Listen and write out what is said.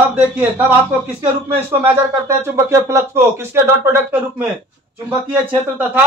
तब देखिए, तब आपको किसके रूप में इसको मेजर करते हैं चुंबकीय फ्लक्स को, किसके डॉट प्रोडक्ट के रूप में, चुंबकीय क्षेत्र तथा।